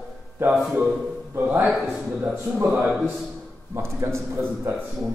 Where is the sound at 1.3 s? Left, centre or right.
Right.